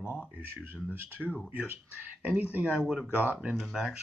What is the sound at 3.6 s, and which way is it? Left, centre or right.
Speech, centre.